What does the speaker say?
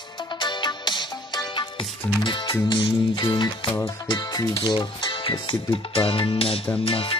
Esto no tiene ningún objetivo, no sirve para nada más.